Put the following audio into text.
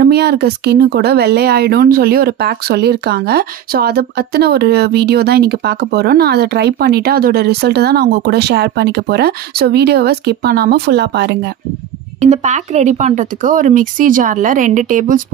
கருமையாக இருக்க ஸ்கின்னு கூட வெள்ளையாயிடும்னு சொல்லி ஒரு பேக் சொல்லியிருக்காங்க. ஸோ அதை பற்றின ஒரு வீடியோ தான் இன்றைக்கி பார்க்க போகிறோம். நான் அதை ட்ரை பண்ணிவிட்டு அதோட ரிசல்ட்டை தான் நான் உங்கள் கூட ஷேர் பண்ணிக்க போகிறேன். ஸோ வீடியோவை ஸ்கிப் பண்ணாமல் ஃபுல்லாக பாருங்கள். இந்த பேக் ரெடி பண்ணுறதுக்கு ஒரு மிக்சி ஜாரில் 2 டேபிள் ஸ்பூன்